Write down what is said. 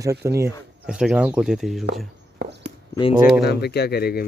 शक तो नहीं है, इंस्टाग्राम को देते ही रुक जा। नहीं, इंस्टाग्राम पे क्या करेगा?